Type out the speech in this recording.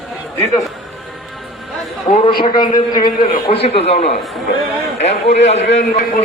পৌর শাখার নেতৃবৃন্দের খুশি তো যাও না। এরপরে আসবেন।